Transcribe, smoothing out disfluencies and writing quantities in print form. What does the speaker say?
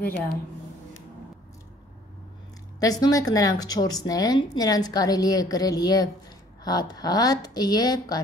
Վրա։ Տեսնում եք, նրանք չորսն են, նրանց կարելի է կրել և հատ-հատ, և